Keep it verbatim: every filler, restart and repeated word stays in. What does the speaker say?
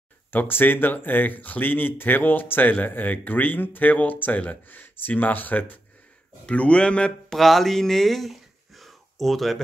Da seht ihr eine kleine Terrorzelle, eine Green Terrorzelle. Sie machen Blumenpraline oder eben.